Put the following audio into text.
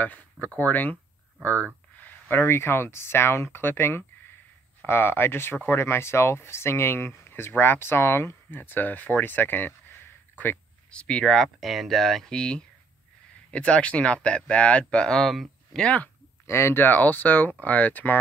Recording, or whatever you call it, sound clipping. I just recorded myself singing his rap song. It's a 40-second quick speed rap, and it's actually not that bad, but yeah. And also, tomorrow.